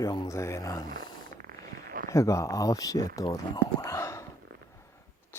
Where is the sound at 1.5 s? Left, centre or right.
Right.